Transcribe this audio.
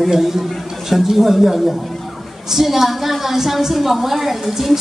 成绩会越来越好。是的，那呢，相信蒙威尔已经。